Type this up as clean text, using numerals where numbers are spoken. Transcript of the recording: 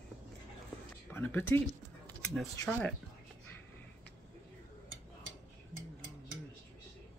Bon appetit. Let's try it.